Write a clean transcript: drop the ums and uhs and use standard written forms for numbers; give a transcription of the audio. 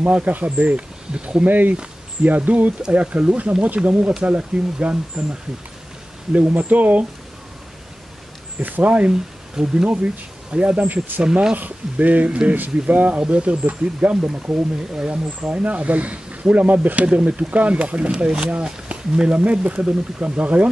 נאמר ככה, בתחומי יהדות היה קלוש, למרות שגם הוא רצה להקים גן תנ"כי. לעומתו, אפרים רובינוביץ' היה אדם שצמח בסביבה הרבה יותר דתית, גם במקור הוא היה מאוקראינה, אבל הוא למד בחדר מתוקן ואחר כך נהיה מלמד בחדר מתוקן. והרעיון